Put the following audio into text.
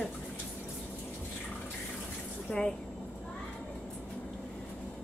Okay.